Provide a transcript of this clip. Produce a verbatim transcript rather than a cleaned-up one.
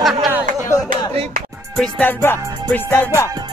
Freestyle bra, freestyle bra.